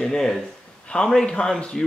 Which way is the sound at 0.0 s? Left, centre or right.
Centre.